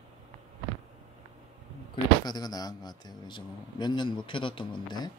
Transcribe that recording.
그래픽카드가 나간 것 같아요. 그래서 몇 년 묵혀뒀던 건데.